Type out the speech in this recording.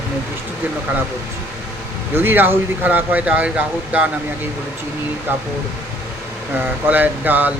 দৃষ্টির জন্য খারাপ হচ্ছে। যদি রাহু যদি খারাপ হয় তাহলে রাহুর দান আমি আগেই বলেছি, নীল কাপড়, কলাইয়ের ডাল।